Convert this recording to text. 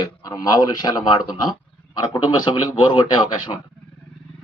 మనం మామూలు విషయాలు మాట్లాడుకుందాం. మన కుటుంబ సభ్యులకు బోరు కొట్టే అవకాశం ఉంటుంది.